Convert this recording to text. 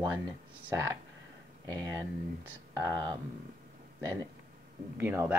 1 sack. And you know,